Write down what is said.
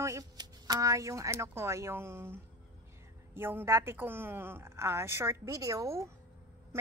Yung ano ko, yung dati kong short video.